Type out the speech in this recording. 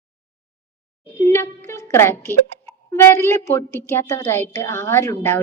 Knuckle cracking വിരല് പൊട്ടിക്കാത്തവരായിട്ട് ആരുണ്ടാവില്ല.